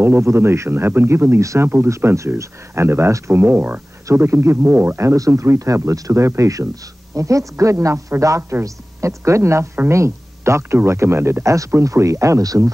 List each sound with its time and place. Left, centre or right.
0.0 s speech: right
1.4 s speech: right
4.1 s speech: right
5.0 s speech: right
8.4 s speech: right
8.6 s speech: right
11.4 s speech: right